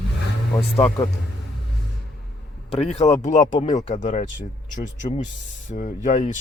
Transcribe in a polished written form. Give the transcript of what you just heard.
Ось так от. Приїхала, була помилка, до речі. Чомусь я її.